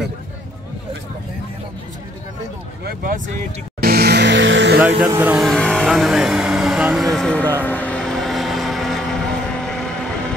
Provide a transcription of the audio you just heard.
Glider ground, runway से उड़ा।